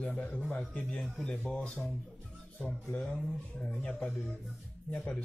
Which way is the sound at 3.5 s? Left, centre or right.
Centre.